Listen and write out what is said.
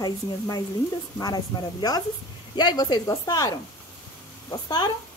Raizinhas mais lindas, mais maravilhosas. E aí, vocês gostaram? Gostaram?